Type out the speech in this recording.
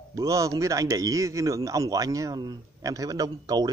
Bữa không biết là anh để ý cái lượng ong của anh ấy, em thấy vẫn đông cầu đấy.